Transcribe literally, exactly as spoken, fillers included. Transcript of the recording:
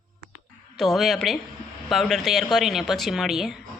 તો હવે આપણે પાવડર તૈયાર કરીને પછી મળીએ.